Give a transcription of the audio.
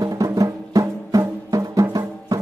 (no speech)